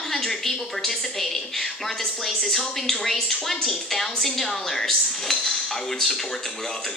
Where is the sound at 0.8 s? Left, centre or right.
Centre.